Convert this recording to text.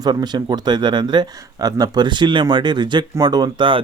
Information ಕೊಡ್ತಾ ಇದ್ದಾರೆ ಅಂದರೆ ಅದನ್ನ ಪರಿಶೀಲನೆ ಮಾಡಿ ರಿಜೆಕ್ಟ್ ಮಾಡುವಂಥ.